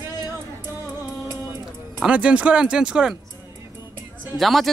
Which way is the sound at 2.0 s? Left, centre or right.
Centre.